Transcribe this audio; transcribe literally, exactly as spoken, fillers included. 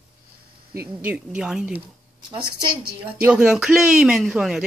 니, 니, 니 아닌데, 이거. 마스크 체인지. 맞지? 이거 그다음 클레이맨 소환해야 돼.